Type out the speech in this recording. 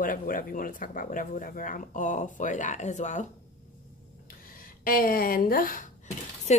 Whatever you want to talk about, whatever. I'm all for that as well. And since